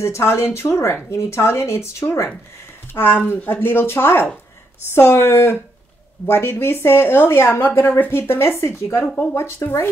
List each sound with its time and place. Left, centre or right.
0.0 s speech: left
9.0 s speech: centre
9.3 s speech: left